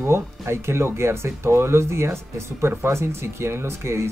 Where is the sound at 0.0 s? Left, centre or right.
Right.